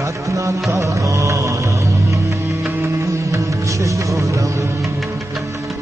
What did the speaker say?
ناتوانم چه کنم؟